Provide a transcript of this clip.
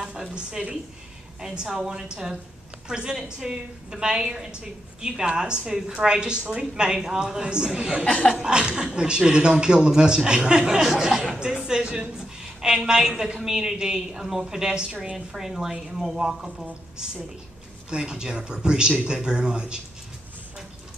Of the city. And so I wanted to present it to the mayor and to you guys who courageously made all those Make sure they don't kill the messenger. Decisions and made the community a more pedestrian-friendly and more walkable city. Thank you, Jennifer. Appreciate that very much. Thank you.